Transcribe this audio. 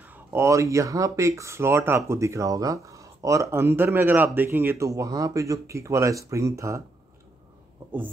और यहाँ पे एक स्लॉट आपको दिख रहा होगा और अंदर में अगर आप देखेंगे तो वहाँ पे जो किक वाला स्प्रिंग था।